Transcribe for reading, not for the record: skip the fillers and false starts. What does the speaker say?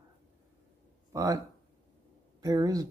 But there is